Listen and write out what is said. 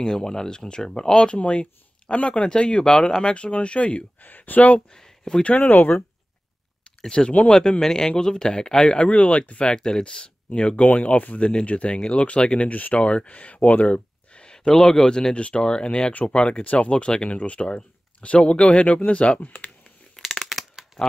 And whatnot is concerned. But ultimately, I'm not going to tell you about it. I'm actually going to show you. So, if we turn it over, it says one weapon, many angles of attack. I really like the fact that it's, you know, going off of the ninja thing. It looks like a ninja star. Well, their logo is a ninja star, and the actual product itself looks like a ninja star. So we'll go ahead and open this up.